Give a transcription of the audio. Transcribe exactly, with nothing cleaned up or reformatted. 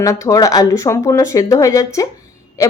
না থোড় আলু সম্পূর্ণ সেদ্ধ হয়ে যাচ্ছে।